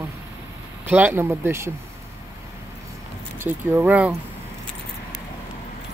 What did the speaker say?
Platinum edition. Take you around.